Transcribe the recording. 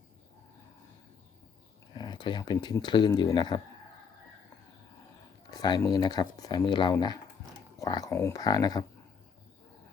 ก็ยังเป็นคลื่นๆอยู่นะครับ ซ้ายมือนะครับซ้ายมือเรานะ ขวาขององค์พระนะครับ